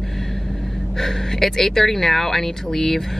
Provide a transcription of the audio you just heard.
It's 8:30 now. I need to leave.